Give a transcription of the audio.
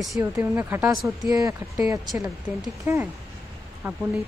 होते हैं, उनमें खटास होती है, खट्टे अच्छे लगते हैं, ठीक है। आपको नहीं।